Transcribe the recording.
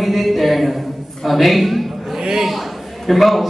Vida eterna. Amém? Amém. Irmãos,